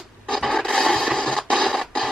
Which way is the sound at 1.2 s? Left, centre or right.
Centre.